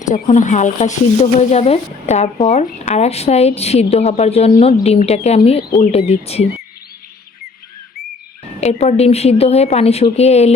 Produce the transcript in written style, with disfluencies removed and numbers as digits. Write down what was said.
যখন হালকা সিদ্ধ হয়ে যাবে তারপর আর এক সাইড সিদ্ধ হবার জন্য ডিমটাকে আমি উল্টে দিচ্ছি। এরপর ডিম সিদ্ধ হয়ে পানি শুকিয়ে এলে।